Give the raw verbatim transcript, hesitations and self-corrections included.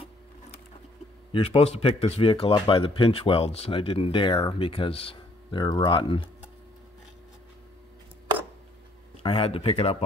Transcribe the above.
You're supposed to pick this vehicle up by the pinch welds. I didn't dare because they're rotten. I had to pick it up.